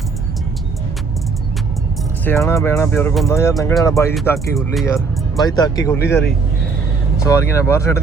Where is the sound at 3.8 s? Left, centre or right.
Centre.